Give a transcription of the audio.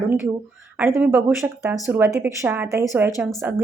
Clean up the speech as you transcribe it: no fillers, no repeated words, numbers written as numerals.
घेऊ. आणि तुम्ही बघू शकता, सुरुवातीपेक्षा आता हे सोया चंक्स अगदी.